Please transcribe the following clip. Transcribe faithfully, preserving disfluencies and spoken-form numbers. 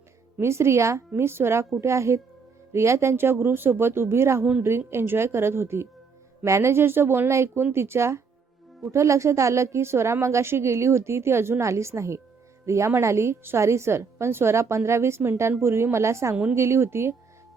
Miss Riya, miss Swara कुठे आहेत? रिया त्यांच्या ग्रुपसोबत उभी राहून ड्रिंक एन्जॉय करत होती. मॅनेजरचं बोलणं ऐकून तिच्या कुठं लक्षात आलं की स्वरा मगाशी गेली होती, ती अजून आलीच नाही. रिया म्हणाली, सॉरी सर, पण स्वरा पंधरा वीस मिनिटांपूर्वी मला सांगून गेली होती.